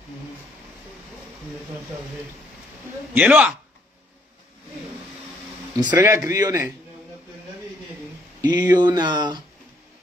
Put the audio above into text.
Yelwa. Msirenga gris iyo ne. Iyo na.